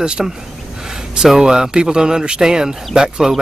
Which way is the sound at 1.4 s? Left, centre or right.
Centre.